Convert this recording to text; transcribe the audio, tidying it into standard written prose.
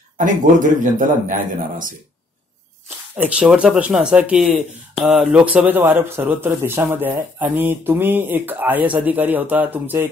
आणि गोरगरीब जनतेला न्याय देणारा असेल. एक शेवटचा प्रश्न असा की लोकसभेचं वारं सर्वत्र देशामध्ये आहे आणि तुम्ही एक IAS अधिकारी होता, तुमचे.